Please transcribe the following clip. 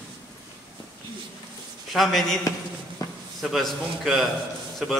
Și am venit să vă spun că, să vă